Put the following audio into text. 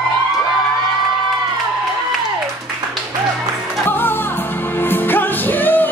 'Cause you.